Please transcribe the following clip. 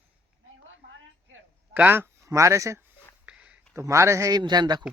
કા મારે છે તો મારે છે એનું ધ્યાન રાખવું.